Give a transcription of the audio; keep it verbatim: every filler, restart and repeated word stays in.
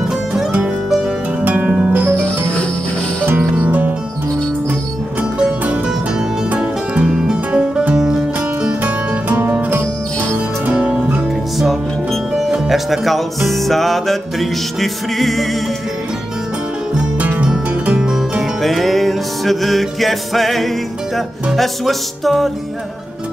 Quem sobe esta calçada triste e fria e pense de que é feita a sua história.